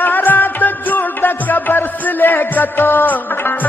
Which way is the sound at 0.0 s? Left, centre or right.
Left.